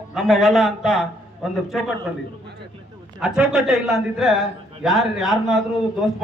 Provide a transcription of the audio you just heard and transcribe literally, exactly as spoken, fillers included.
ನಮ್ಮ ಹೊಲ ಅಂತ ಒಂದು ಚೌಕಟ್ಟು ಬಂದಿದೆ. ಆ ಚೌಕಟ್ಟೆ ಇಲ್ಲ ಅಂದಿದ್ರೆ ಯಾರು ಯಾರನ್ನಾದ್ರೂ ದೋಸ್.